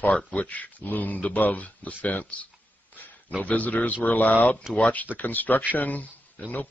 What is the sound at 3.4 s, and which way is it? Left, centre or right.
Speech, left.